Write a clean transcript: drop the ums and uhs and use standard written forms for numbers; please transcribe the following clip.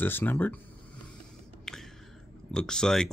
This numbered? Looks like